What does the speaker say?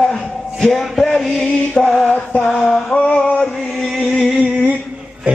Siempre Arica hasta morir.